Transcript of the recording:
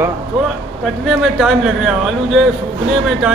थोड़ा कटने में टाइम लग रहा है, आलू जो है सूखने में टाइम।